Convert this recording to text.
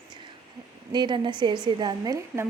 ನೀರನ್ನು ಸೇರಿಸಿದಾದಮೇಲೆ ನಮ್ಮ.